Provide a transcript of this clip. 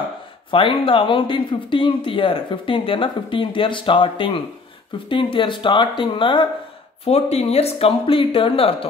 Find the amount in 15th year. 15th இயர்னா 15th year starting. 15th year ஸ்டார்டிங்னா 14 years கம்ப்ளீட்டட்னு அர்த்தம்.